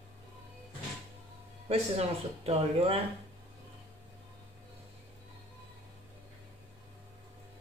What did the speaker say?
Queste sono sott'olio, eh.